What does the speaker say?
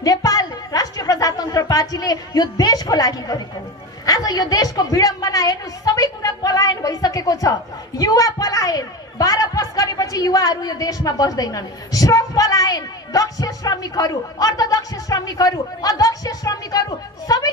नेपाल राष्ट्रिय प्रजातन्त्र पार्टीले यो देशको लागि गरेको हो। आज यो देशको विडम्बना हेर्नु, सबै कुरा पलायन भइसकेको छ। युवा पलायन, 12 पास गरेपछि युवाहरू यो देशमा बस्दैनन्। श्रम पलायन, दक्ष श्रमिकहरू, अर्धदक्ष श्रमिकहरू, अदक्ष श्रमिकहरू सबै।